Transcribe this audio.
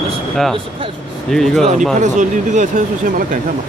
哎呀，一个你拍的时候，你这个参数先把它改一下嘛。